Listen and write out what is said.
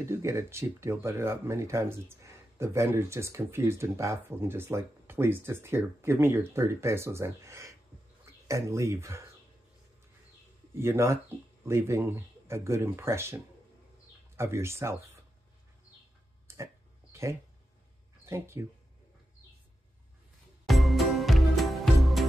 Do get a cheap deal, but many times it's the vendor's just confused and baffled and just like, please, just here, give me your 30 pesos and leave. You're not leaving a good impression of yourself. Okay? Thank you.